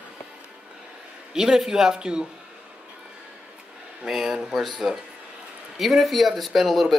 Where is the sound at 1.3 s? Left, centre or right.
Centre.